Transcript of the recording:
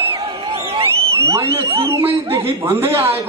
मैले सुरुमैदेखि भन्दै आएको।